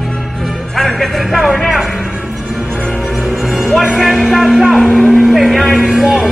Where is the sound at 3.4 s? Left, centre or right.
Centre.